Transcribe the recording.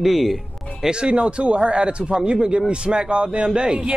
Did. And she know too with her attitude problem. You've been giving me smack all damn day.